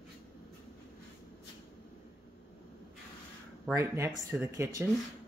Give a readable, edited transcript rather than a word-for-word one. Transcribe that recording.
Right next to the kitchen.